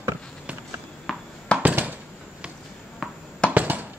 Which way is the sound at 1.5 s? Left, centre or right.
Centre.